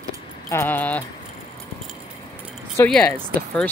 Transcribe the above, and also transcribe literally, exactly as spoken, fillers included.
Uh, so yeah, it's the first.